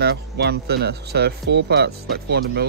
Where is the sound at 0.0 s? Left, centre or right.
Right.